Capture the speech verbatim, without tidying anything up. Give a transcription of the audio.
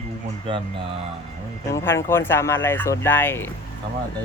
รู้เหมือนกันนะ หนึ่งพันคนสามารถไลฟ์สดได้ สามารถ